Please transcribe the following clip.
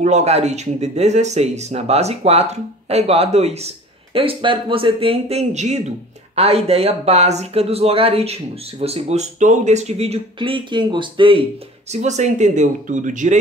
O logaritmo de 16 na base 4 é igual a 2. Eu espero que você tenha entendido a ideia básica dos logaritmos. Se você gostou deste vídeo, clique em gostei. Se você entendeu tudo direitinho,